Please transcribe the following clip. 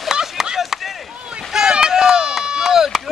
She just did it. Good girl. Good.